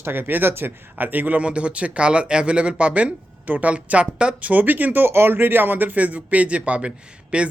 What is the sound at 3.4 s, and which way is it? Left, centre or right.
Speech, right.